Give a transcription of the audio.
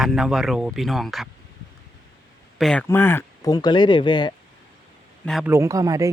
นวโรพี่น้องครับ แปลกมากผมก็เลยได้แวะ นะครับหลงเข้ามาได้